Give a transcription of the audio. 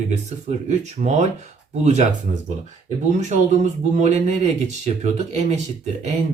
0,03 mol bulacaksınız bunu. Bulmuş olduğumuz bu mole nereye geçiş yapıyorduk? M eşittir N.